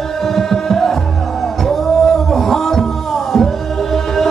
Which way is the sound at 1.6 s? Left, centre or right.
Centre.